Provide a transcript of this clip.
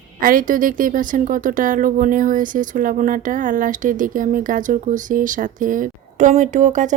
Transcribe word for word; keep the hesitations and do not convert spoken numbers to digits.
আর এই তো দেখতেই পাচ্ছেন কতটা লোভনীয় হয়েছে ছোলা বোনাটা। আর লাস্টের দিকে আমি গাজর কুচির সাথে টমেটো, কাঁচা।